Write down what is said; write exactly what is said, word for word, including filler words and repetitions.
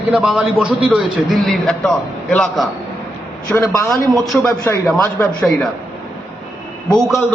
কিনা বাঙালি বসতি রয়েছে, দিল্লির একটা এলাকা, সেখানে বাঙালি মৎস্য ব্যবসায়ীরা, মাছ ব্যবসায়ীরা বহুকাল।